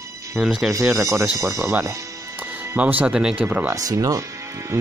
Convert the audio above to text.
Un escalofrío recorre su cuerpo. Vale. Vamos a tener que probar. Si no,